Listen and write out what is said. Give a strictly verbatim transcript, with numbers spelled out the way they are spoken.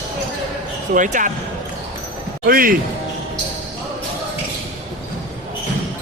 สวยจัด เฮ้ย